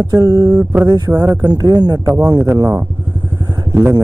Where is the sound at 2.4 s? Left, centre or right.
Right.